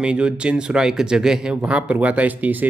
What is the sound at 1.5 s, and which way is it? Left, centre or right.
Speech, right.